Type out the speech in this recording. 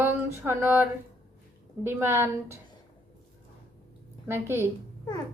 এবং sonar demand নাকি?